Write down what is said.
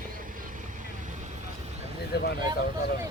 নিজে বানাই তারপর।